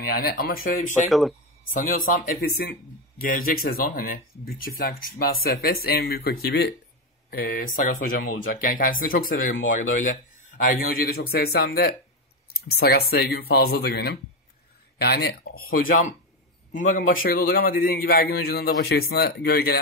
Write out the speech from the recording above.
Yani ama şöyle bir şey. Bakalım. Sanıyorsam Efes'in gelecek sezon hani bütçe falan küçültmezse Efes en büyük rakibi Saras hocam olacak. Yani kendisini çok severim bu arada öyle. Ergin Hoca'yı da çok sevsem de Saras sevgim fazladır benim. Yani hocam umarım başarılı olur ama dediğin gibi Ergin Hoca'nın da başarısına gölgelenmez.